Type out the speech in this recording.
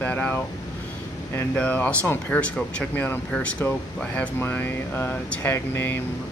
That out. And also on Periscope. Check me out on Periscope. I have my tag name.